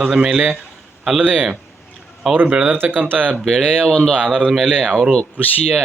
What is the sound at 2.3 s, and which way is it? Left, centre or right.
Speech, right.